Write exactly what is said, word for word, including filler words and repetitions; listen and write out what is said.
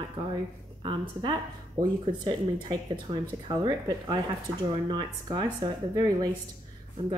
Go um, to that, or you could certainly take the time to colour it, but I have to draw a night sky, so at the very least I'm going